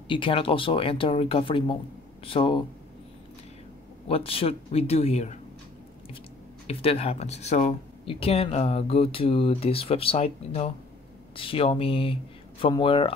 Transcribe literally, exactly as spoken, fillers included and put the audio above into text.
You cannot also enter recovery mode. So what should we do here if, if that happens? So you can uh, go to this website, you know, Xiaomi firmware.